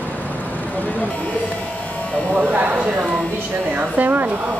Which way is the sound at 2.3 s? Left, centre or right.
Right.